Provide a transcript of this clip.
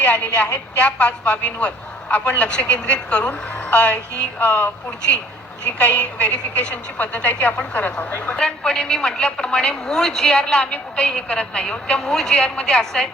आलेल्या आहेत. त्या पाच बाबींवर आपण लक्ष केंद्रित करून ही पुढची जी काही व्हेरिफिकेशनची पद्धत आहे ती आपण करत आहोत. साधारणपणे मी म्हटल्याप्रमाणे मूळ GR ला आम्ही कुठेही हे करत नाही आहोत. त्या मूळ GR मध्ये असं आहे.